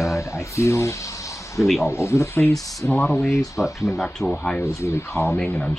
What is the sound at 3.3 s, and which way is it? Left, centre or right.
Speech, left.